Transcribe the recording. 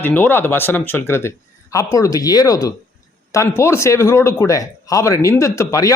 11வது வசனம் சொல்கிறது, அப்பொழுது ஏரோது தன் போர் சேவகரோடு கூட அவரை நிந்தித்து